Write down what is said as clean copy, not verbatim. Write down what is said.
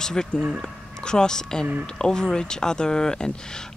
Written across and over each other, and